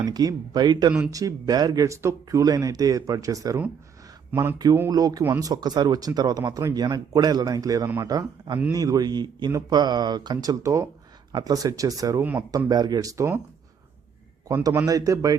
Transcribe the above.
బయట నుంచి బ్యారిగేట్స్తో queue line అయితే ఏర్పాటు చేశారు. మనం క్యూలోకి వన్స్ ఒక్కసారి వచ్చిన తర్వాత మాత్రం వెనక్కి కూడా వెళ్ళడానికి లేదనమాట. అన్నీ ఇదిగో ఈ ఇనుప కంచెలతో అట్లా సెట్ చేశారు మొత్తం బ్యారిగేట్స్తో. కొంతమంది అయితే బయట.